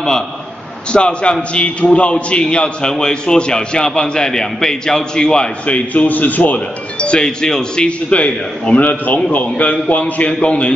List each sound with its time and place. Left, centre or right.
0.9 s a man's voice: centre
5.9 s speech: left